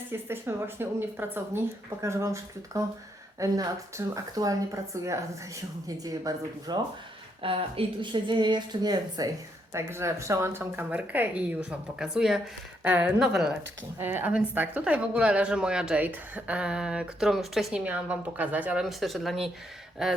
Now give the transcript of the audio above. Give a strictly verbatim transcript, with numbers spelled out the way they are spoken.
Jesteśmy właśnie u mnie w pracowni. Pokażę Wam szybciutko, nad czym aktualnie pracuję, a tutaj się u mnie dzieje bardzo dużo. E, I tu się dzieje jeszcze więcej. Także przełączam kamerkę i już Wam pokazuję e, nowe laleczki. E, A więc tak, tutaj w ogóle leży moja Jade, e, którą już wcześniej miałam Wam pokazać, ale myślę, że dla niej e,